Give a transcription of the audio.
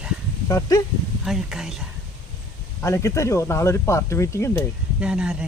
Shirt അഴുക്കായില്ല. അലക്കി തരുമോ? നാളെ ഒരു പാർട്ടി മീറ്റിംഗ് ഉണ്ട്. ഞാൻ ആരെ?